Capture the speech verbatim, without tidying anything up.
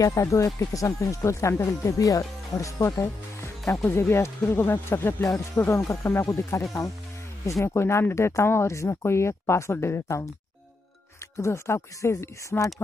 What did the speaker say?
किया था, दो एप्लीकेशन को इंस्टॉल किया। हम जे बी हॉटस्पॉट है, मैं आपको जे बी हॉटस्पॉट को मैं सबसे पहले हॉटस्पॉट ऑन करके मैं आपको दिखा देता हूँ। इसमें कोई नाम दे देता हूँ और इसमें कोई एक पासवर्ड दे देता हूँ। तो दोस्तों आप किसी स्मार्टफोन।